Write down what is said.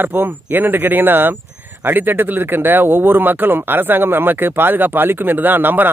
பார்ப்போம். ஏனென்று கேட்டீங்கன்னா, அடித்தட்டத்தில் இருக்கின்ற ஒவ்வொரு மக்களும் அரசாங்கம் நமக்கு பாதுகாப்பு அளிக்கும் என்று தான் நம்புறான்.